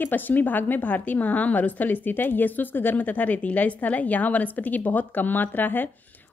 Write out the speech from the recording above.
के पश्चिमी भाग में भारतीय महामरुस्थल स्थित है। यह शुष्क, गर्म तथा रेतीला स्थल है। यहाँ वनस्पति की बहुत कम मात्रा है।